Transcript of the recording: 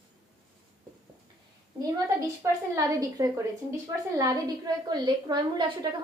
নির্মাতা 20% লাভে বিক্রয় করেছেন। 20% লাভে বিক্রয় করলে ক্রয় মূল্য 100 টাকা।